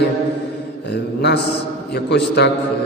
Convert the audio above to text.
Нас якось так.